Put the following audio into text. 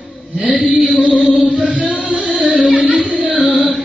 هاد اليوم فرحة وليدنا.